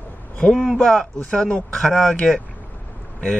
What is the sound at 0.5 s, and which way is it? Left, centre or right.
Speech, centre.